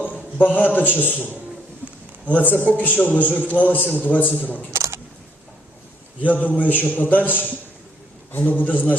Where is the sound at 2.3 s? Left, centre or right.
Left.